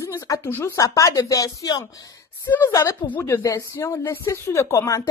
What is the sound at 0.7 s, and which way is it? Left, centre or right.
Speech, left.